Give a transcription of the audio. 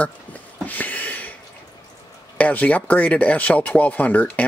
As the upgraded SL1200,